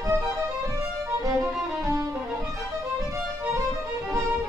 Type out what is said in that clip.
(no speech)